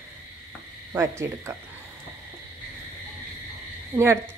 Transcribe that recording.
മാറ്റിയെടുക്കാം. ഇനി അടുത്ത